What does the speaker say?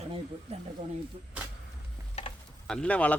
നല്ല വള.